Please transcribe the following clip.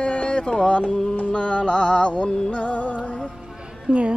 Thuận là ôn ơi.